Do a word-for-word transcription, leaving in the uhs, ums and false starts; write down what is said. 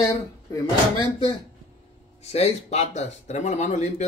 Primeramente, seis patas. Tenemos la mano limpia.